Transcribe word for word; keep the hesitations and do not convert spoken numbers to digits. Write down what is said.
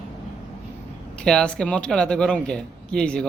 কে আজকে মটকাটা এত গরম কে? কি হয়েছে?